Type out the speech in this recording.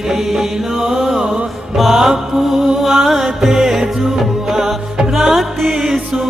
लो बापू आते जुआ राती।